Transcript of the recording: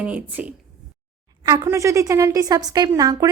নিচ্ছি। এখনও যদি চ্যানেলটি সাবস্ক্রাইব না করে